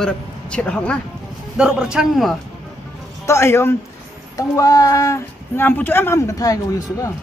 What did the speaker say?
Chet hok na. Da rup rchang ma. Toh yom. Tangwa ngam pu chu em am kynthai ka wi su ka.